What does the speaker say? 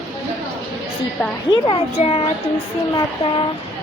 સિપાહી રાજા, તુલસી માતા.